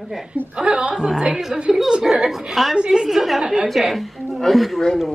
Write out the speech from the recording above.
Okay. I'm also taking the picture. I'm taking the picture. Okay. I just randomly.